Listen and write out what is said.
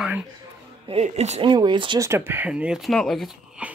It's anyway, it's just a penny. It's not like it's.